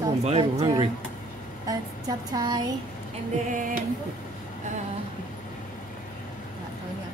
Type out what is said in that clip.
Come on, babe, I'm hungry. Capcay, and then nggak tahu ini.